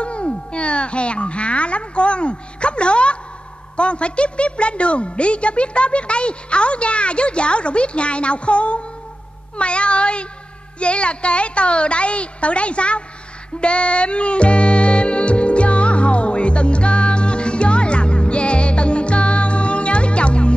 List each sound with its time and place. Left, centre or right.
0.0 s music: left
3.7 s a woman's voice: left
13.6 s music: left